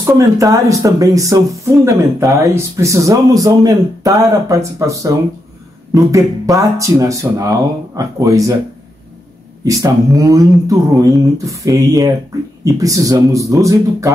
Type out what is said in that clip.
Os comentários também são fundamentais, precisamos aumentar a participação no debate nacional. A coisa está muito ruim, muito feia e precisamos nos educar.